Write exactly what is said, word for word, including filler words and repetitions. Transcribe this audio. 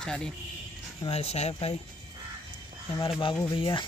चाली हमारे साहेब भाई, हमारे बाबू भैया।